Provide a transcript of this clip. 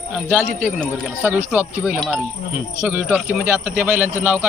आणि जाल तिथे एक नंबर केला. सगळी टॉपची बैल मारली, सगळी टॉपची. म्हणजे आता त्या बैलांचं नाव.